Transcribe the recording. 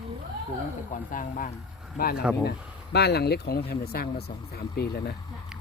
ปลูกตั้งแต่ก่อนสร้างบ้านบ้านหลังนี้นะบ้านหลังเล็กของน้องแพมเนี่ยสร้างมา2-3 ปีแล้วนะ